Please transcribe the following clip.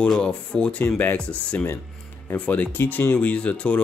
Total of 14 bags of cement. And for the kitchen, we used a total